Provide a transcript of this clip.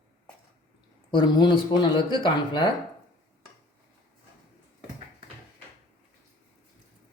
ஒரு 3 ஸ்பூன் அளவுக்கு கார்ன்ஃப்ளவர்.